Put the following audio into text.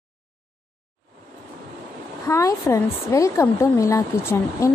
Hi friends, welcome to Mila Kitchen.